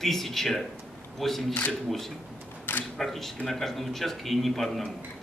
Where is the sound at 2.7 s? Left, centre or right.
Left.